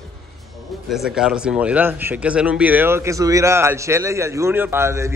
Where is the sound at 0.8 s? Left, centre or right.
Centre.